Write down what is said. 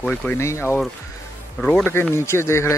कोई कोई नहीं। और रोड के नीचे देख रहे।